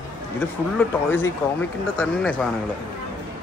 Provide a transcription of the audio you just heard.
ഇത് full toys, ഈ കോമിക്കിന്റെ തന്നെ സാധനങ്ങൾ.